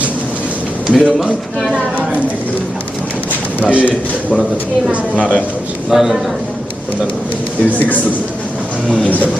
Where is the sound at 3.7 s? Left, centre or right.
Right.